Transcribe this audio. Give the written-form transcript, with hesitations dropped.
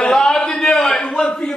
Love to do it. If it wasn't for your